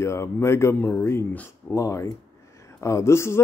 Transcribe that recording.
Megamarines line. This is